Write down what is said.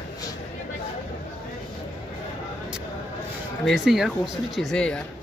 Amazing यार, खूबसूरत चीज़ें हैं यार।